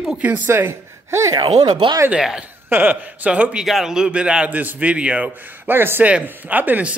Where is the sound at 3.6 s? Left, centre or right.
Centre.